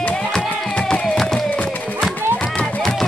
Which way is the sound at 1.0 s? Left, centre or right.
Centre.